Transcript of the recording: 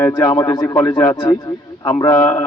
যে আমাদের যে কলেজে আছি আমরা।